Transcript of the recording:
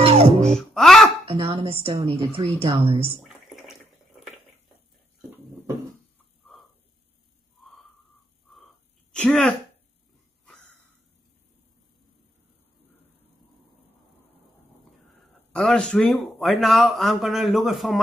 Ah! Anonymous donated $3. Cheers! I'm gonna stream right now. I'm gonna look for my.